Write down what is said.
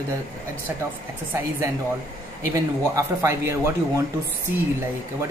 The set of exercise and all. Even after 5 years, what you want to see, like what.